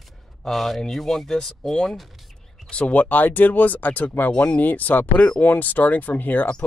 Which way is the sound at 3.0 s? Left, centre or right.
Left.